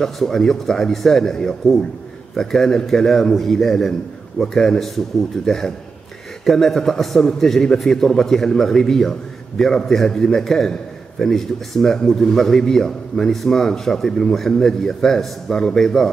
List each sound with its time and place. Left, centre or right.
0.0 s a man's voice: centre